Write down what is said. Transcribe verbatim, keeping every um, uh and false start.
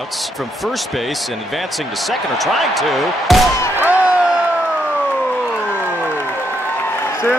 From first base and advancing to second, or trying to. Oh!